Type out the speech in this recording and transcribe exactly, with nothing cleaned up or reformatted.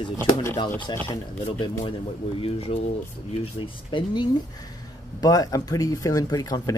Is a two hundred dollar session, a little bit more than what we're usual usually spending, but I'm pretty feeling pretty confident.